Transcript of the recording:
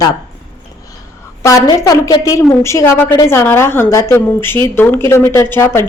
पारनेर तालुक्यातील मुंगशी गावाकडे जाणारा हंगा ते मुंगशी 2 किलोमीटरच्या